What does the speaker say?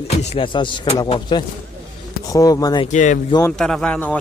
Eshiklar sal shiqirlab qolibdi. Xo'p, manaki yon taraflarini.